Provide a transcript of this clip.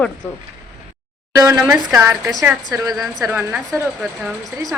पडतो. हॅलो, नमस्कार, कसे आहात सर्वजण? सर्वांना सर्वप्रथम श्री.